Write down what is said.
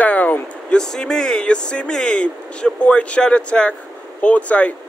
Down. You see me, you see me. It's your boy Chat Attack. Hold tight.